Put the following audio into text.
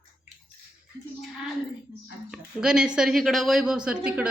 Ganesh sir इकडं, वैभव sir तिकडं.